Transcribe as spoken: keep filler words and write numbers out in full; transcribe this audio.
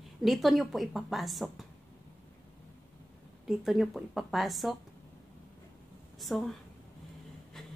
Dito nyo po ipapasok. Dito nyo po ipapasok. So,